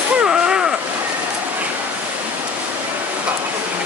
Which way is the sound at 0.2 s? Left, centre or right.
Centre.